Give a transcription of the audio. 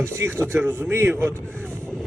Всі, хто це розуміє, от.